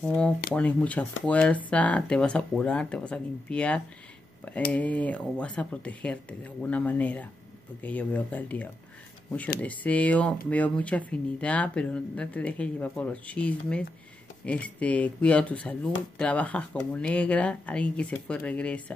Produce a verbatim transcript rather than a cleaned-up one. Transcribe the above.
O pones mucha fuerza, te vas a curar, te vas a limpiar, eh, o vas a protegerte de alguna manera, porque yo veo acá el diablo. Mucho deseo, veo mucha afinidad, pero no te dejes llevar por los chismes. Este, cuida tu salud, trabajas como negra, alguien que se fue regresa.